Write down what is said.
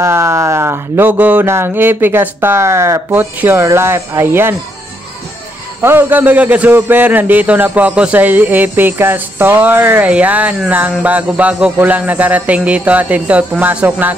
Logo ng Epica Star, Put Your Life. Ayan. Okay mga ka-super, nandito na po ako sa Epica Store. Ayan, ang bago-bago ko lang nakarating dito at ito, pumasok na.